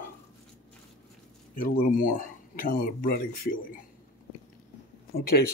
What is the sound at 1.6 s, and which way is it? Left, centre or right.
Speech, left.